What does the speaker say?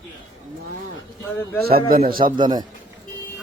সাবধানে, সাবধানে।